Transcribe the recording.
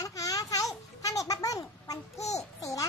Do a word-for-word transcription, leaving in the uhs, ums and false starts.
นะคะ ใช้ Timeless Bubble วันที่สี่แล้ว